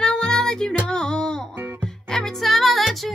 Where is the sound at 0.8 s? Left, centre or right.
Centre.